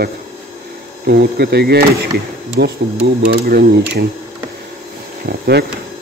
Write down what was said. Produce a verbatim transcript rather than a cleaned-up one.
То вот к этой гаечке доступ был бы ограничен. А так.